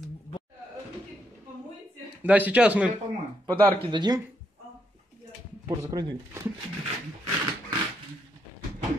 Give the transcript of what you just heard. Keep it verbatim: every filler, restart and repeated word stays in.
Руки помойте. Да, сейчас мы подарки дадим. Пор, закрой дверь.